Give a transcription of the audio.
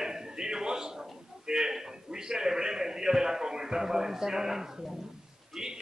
Dir-vos que avui celebrem el Dia de la Comunitat Valenciana i